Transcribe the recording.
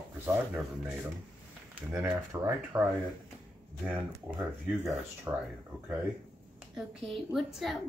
Because I've never made them. And then after I try it, then we'll have you guys try it, okay? Okay, what's that?